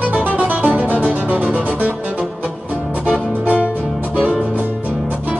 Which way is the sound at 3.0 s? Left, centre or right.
Right.